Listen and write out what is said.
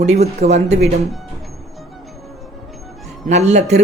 முடிவுக்கு வந்துவிடும். நல்ல.